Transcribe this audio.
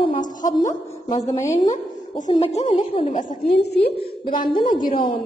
مع صحابنا، مع زمايلنا، وفي المكان اللي إحنا بنبقى ساكنين فيه بيبقى عندنا جيران.